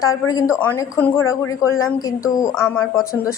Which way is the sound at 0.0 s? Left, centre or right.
Centre.